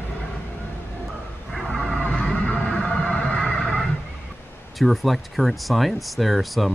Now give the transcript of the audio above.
To reflect current science, there are some